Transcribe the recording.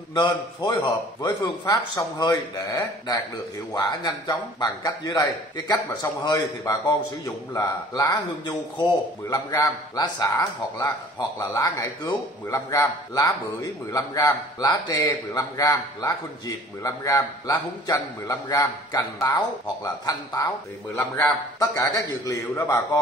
Nên phối hợp với phương pháp xông hơi để đạt được hiệu quả nhanh chóng bằng cách dưới đây. Cái cách mà xông hơi thì bà con sử dụng là lá hương nhu khô 15 g, lá sả hoặc là lá ngải cứu 15 g, lá bưởi 15 g, lá tre 15 g, lá khuynh diệp 15 g, lá húng chanh 15 g, cành táo hoặc là thanh táo thì 15 g. Tất cả các dược liệu đó bà con.